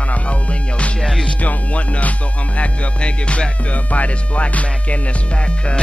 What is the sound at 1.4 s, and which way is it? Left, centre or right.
Music, left.